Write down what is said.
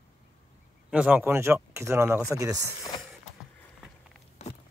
皆さんこんにちは、絆長崎です。